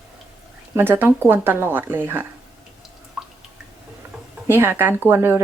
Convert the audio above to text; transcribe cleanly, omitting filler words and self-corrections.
มันจะต้องกวนตลอดเลยค่ะ นี่ค่ะ การกวนเ